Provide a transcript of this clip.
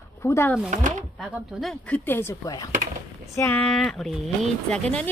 그 다음에 마감토는 그때 해줄 거예요. 자, 우리 작은 언니.